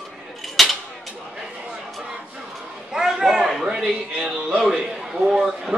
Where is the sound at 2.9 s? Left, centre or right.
Centre.